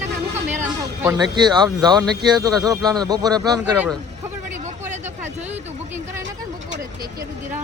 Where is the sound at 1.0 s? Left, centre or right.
Centre.